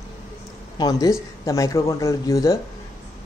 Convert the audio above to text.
On this, the microcontroller give the